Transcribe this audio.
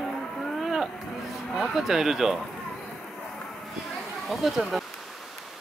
赤ちゃんいるじゃん。赤ちゃんだ。